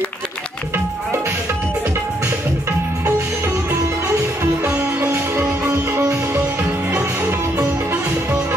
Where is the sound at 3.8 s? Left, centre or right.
Right.